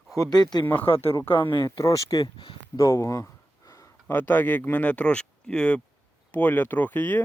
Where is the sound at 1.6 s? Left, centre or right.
Left.